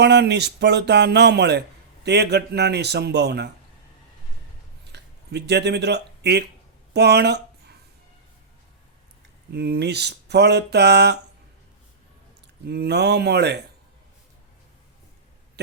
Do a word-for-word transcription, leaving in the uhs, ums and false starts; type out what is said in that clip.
પણ નિષ્ફળતા ન મળે તે ઘટનાની સંભાવના. વિદ્યાર્થી મિત્રો, એક પણ નિષ્ફળતા ન મળે.